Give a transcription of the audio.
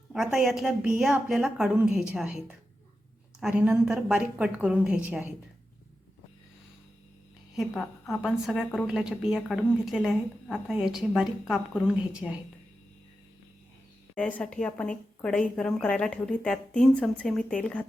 आता यातल्या बिया आपल्याला काढून घ्यायच्या आहेत आणि नंतर बारीक कट करून घ्यायचे आहेत. हे पहा, आपण सगळ्या करोटल्याच्या बिया काढून घेतलेल्या आहेत. आता याचे बारीक काप करून घ्यायचे आहेत. त्यासाठी आपण एक कढई गरम करायला ठेवली, त्यात 3 चमचे मी तेल घातले.